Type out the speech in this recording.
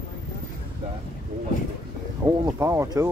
All the power to.